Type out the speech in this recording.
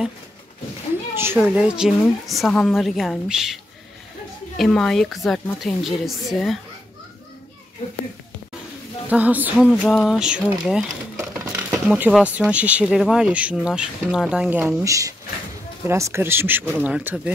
Şöyle Cem'in sahanları gelmiş. Emaye kızartma tenceresi. Daha sonra şöyle motivasyon şişeleri var ya şunlar. Bunlardan gelmiş. Biraz karışmış buralar tabii.